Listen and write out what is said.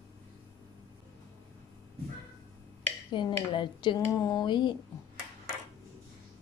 Cái này là trứng muối.